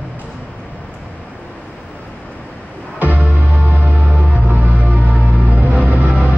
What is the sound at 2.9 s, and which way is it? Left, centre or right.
Music, right.